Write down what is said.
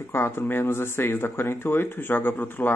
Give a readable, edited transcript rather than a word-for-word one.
4 menos 16 dá 48, joga para o outro lado.